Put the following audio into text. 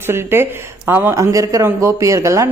சொல்லிட்டு அவன் அங்கே இருக்கிறவங்க கோபியர்கள்லாம்.